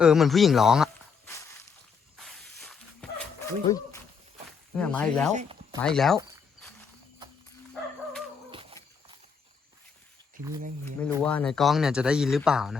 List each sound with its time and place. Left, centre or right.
0.0 s a sound: centre
4.8 s speech: centre
5.3 s speech: centre
5.8 s speech: centre
8.4 s a sound: centre
11.0 s speech: centre